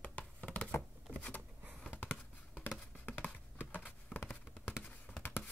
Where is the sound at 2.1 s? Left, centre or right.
Left.